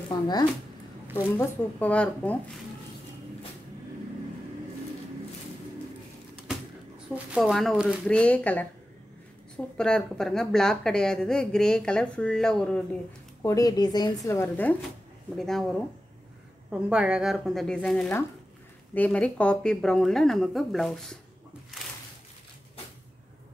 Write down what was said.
இருப்பாங்க. ரொம்ப சூப்பராக இருக்கும். சூப்பரான ஒரு கிரே கலர் சூப்பராக இருக்குது பாருங்கள். பிளாக் கிடையாது, இது கிரே கலர். ஃபுல்லாக ஒரு கொடி டிசைன்ஸில் வருது. இப்படி தான் வரும். ரொம்ப அழகாக இருக்கும் இந்த டிசைன் எல்லாம். இதே மாதிரி காப்பி ப்ரௌனில் நமக்கு ப்ளவுஸ்.